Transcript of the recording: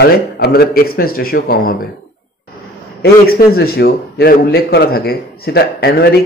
তাহলে আপনাদের expense ratio কম হবে। এই এক্সপেন্স রেশিও যেটা উল্লেখ করা থাকে সেটা অ্যানুয়ালি।